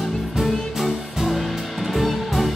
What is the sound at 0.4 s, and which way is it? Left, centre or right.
Music, centre.